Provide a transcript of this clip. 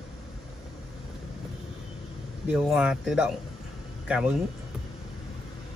Điều hòa tự động cảm ứng.